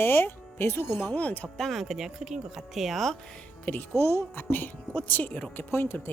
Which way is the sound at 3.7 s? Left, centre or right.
Left.